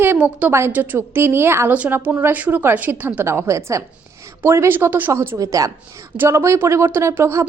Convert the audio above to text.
মুক্ত বাণিজ্য চুক্তি নিয়ে আলোচনা পুনরায় শুরু করার সিদ্ধান্ত নেওয়া হয়েছে। পরিবেশগত সহযোগিতা, জলবায়ু পরিবর্তনের প্রভাব।